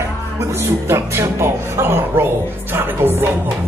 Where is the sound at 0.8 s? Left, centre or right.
Right.